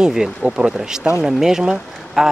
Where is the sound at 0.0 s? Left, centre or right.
Centre.